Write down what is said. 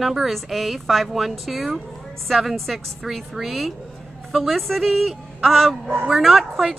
Number is A512-7633. Felicity, we're not quite